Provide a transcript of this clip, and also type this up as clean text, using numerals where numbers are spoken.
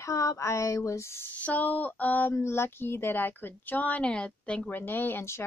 Hop. I was so lucky that I could join, and I thank Renee and